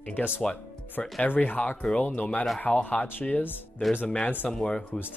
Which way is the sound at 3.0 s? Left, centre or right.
Left.